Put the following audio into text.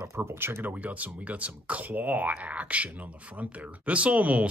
Purple. Check it out. We got some claw action on the front there. This almost